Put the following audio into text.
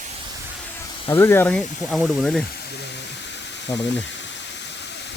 അതുവഴി ഇറങ്ങി അങ്ങോട്ട് പോകുന്നല്ലേ, നടന്നില്ലേ?